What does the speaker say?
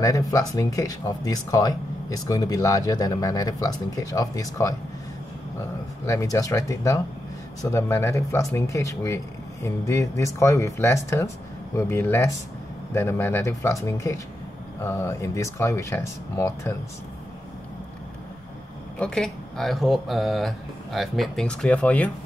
Magnetic flux linkage of this coil is going to be larger than the magnetic flux linkage of this coil. Let me just write it down. So the magnetic flux linkage in this coil with less turns will be less than the magnetic flux linkage in this coil which has more turns. Okay, I hope I've made things clear for you.